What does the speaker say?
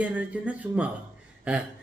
நினைச்சுன்னா சும்மாவா?